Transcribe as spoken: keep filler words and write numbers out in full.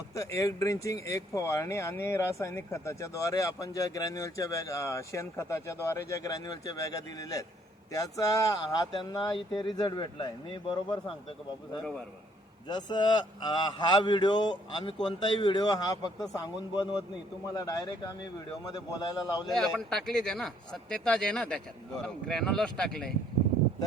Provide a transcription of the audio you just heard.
फक्त एक ड्रिंचिंग, एक फवारणी आणि रासायनिक खताच्या द्वारे आपण ज्या ग्रॅन्युअलच्या बॅग, शेणखताच्या द्वारे ज्या ग्रॅन्युअलच्या बॅगा दिलेल्या आहेत, त्याचा हा त्यांना इथे रिझल्ट भेटला आहे. मी बरोबर सांगतोय का बाबू साहेब? बरोबर बरोबर. जसं अं, हा व्हिडिओ आम्ही कोणताही व्हिडिओ हा फक्त सांगून बनवत नाही, तुम्हाला डायरेक्ट आम्ही व्हिडिओमध्ये बोलायला लावलेलं आहे. नाही, आपण टाकलीच आहे ना, सत्यताच आहे ना त्याच्यात. आपण ग्रॅन्युलस टाकलंय.